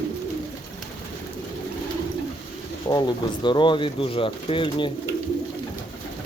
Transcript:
Голуби здорові, дуже активні.